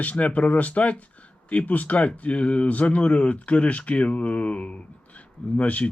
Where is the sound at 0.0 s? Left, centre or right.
Left.